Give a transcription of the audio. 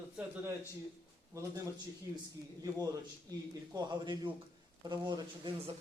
Це, до речі, Володимир Чехівський ліворуч і Ілько Гаврилюк праворуч, один з